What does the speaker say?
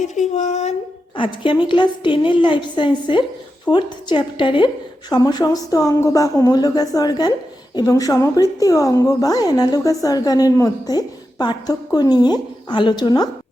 Everyone, আজকে আমি class 10-এর life সায়েন্সের ফোর্থ চ্যাপ্টারের সমসংস্থ অঙ্গ বা হোমোলোগাস অর্গান এবং সমবৃত্তীয় অঙ্গ বা অ্যানালোগাস অর্গানের মধ্যে পার্থক্য নিয়ে আলোচনা।